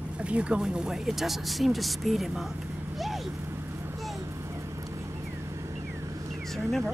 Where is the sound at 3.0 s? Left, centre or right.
Centre.